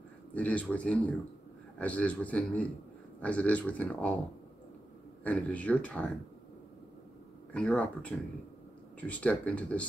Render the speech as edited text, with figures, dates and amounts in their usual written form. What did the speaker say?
It is within you, as it is within me, as it is within all. And it is your time and your opportunity to step into this.